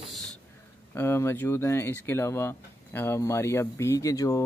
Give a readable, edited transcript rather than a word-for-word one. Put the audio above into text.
मौजूद हैं। इसके अलावा मारिया बी के जो।